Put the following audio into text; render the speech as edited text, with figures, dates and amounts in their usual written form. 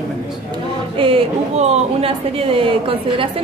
Hubo una serie de consideraciones.